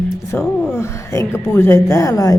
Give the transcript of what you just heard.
So ఇంకా పూజ అయితే అలా.